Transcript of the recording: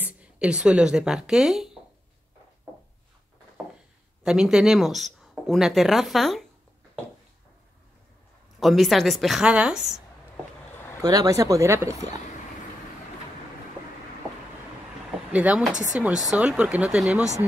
El suelo es de parqué. También tenemos una terraza con vistas despejadas que ahora vais a poder apreciar. Le da muchísimo el sol porque no tenemos